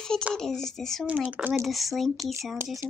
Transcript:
Fidget is this one, like with the slinky sounds or something.